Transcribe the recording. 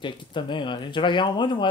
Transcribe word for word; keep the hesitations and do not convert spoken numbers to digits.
Que aqui também, ó, a gente vai ganhar um monte de moeda.